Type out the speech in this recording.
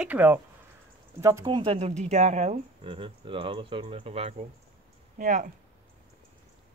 Ik wel. Dat komt en door die daar ook. Dat is wel handig, zo'n waakhond. Ja.